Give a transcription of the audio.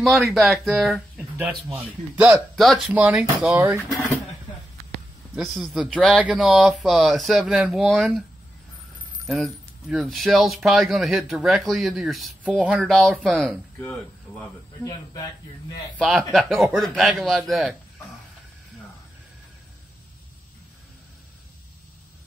Money back there. Dutch money. Dutch money, sorry. This is the Dragunov 7N1. And your shell's probably going to hit directly into your $400 phone. Good. I love it. Right down the back of your neck. Five or the back of my neck.